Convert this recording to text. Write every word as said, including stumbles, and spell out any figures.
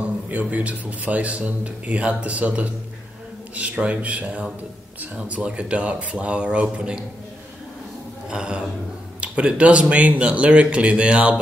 Your Beautiful Face, and he had this other strange sound that sounds like a dark flower opening. Um, but it does mean that lyrically the album